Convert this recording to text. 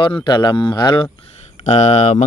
Dalam hal.